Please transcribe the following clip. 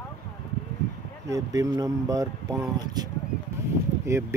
ये beam number 5, ये।